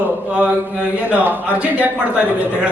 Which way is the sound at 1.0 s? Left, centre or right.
Right.